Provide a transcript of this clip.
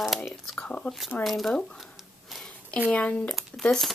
It's called Rainbow. And this